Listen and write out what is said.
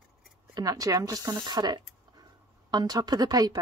And actually I'm just going to cut it on top of the paper.